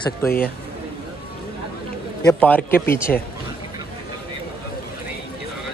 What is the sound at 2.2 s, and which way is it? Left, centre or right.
A man's voice, centre.